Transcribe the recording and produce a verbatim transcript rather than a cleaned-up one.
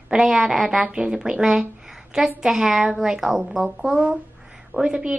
But I had a doctor's appointment just to have like a local orthopedic.